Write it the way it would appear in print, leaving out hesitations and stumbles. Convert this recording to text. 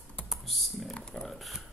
Snack bar.